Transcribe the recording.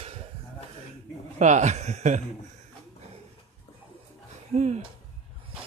Pak.